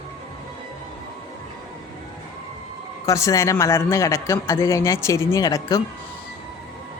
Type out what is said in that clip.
കുറച്ച് നേരം മലർന്ന് കിടക്കും, അത് കഴിഞ്ഞാൽ ചെരിഞ്ഞ് കിടക്കും.